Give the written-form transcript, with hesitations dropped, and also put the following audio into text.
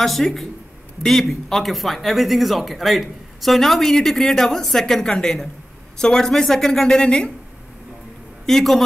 Ashiq DB. Okay, fine. Everything is okay, right? So now we need to create our second container. So what's my second container name? E-commerce.